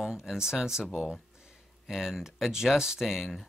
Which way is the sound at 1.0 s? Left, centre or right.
Right.